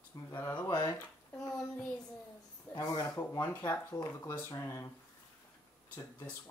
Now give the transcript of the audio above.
Let's move that out of the way. And one of these is this. And we're going to put one capful of the glycerin in to this one.